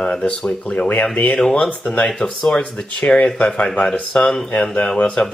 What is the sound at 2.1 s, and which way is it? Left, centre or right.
Speech, centre.